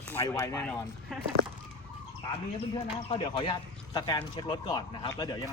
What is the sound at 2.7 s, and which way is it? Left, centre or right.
Speech, centre.